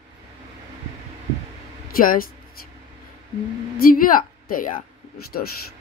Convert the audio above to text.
Часть 9. Что ж.